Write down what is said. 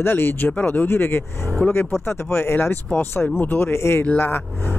Da legge, però devo dire che quello che è importante poi è la risposta del motore e la